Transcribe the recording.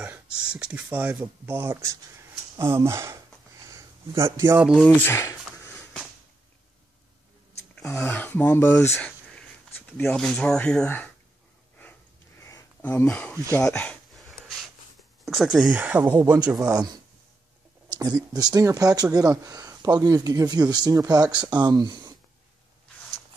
65 a box. We've got Diablos, Mambas. That's what the Diablos are here. We've got, looks like they have a whole bunch of, the Stinger packs are good. I'm probably going to get a few of the Stinger packs.